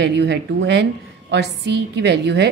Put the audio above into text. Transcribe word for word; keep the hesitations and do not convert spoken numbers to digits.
Value है to N और सी की वैल्यू है।